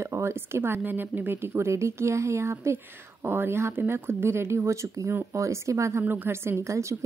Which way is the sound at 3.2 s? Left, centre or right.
Right.